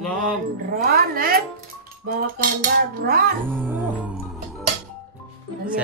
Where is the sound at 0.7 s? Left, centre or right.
Right.